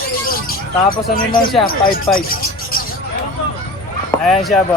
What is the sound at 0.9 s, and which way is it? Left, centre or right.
Speech, left.